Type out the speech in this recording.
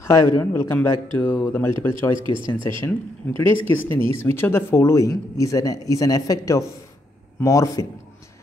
Hi everyone, welcome back to the multiple choice question session. And today's question is, which of the following is an effect of morphine?